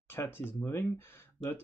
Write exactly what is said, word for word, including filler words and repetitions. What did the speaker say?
cat is moving, but